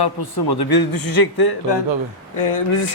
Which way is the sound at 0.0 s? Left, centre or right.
Left.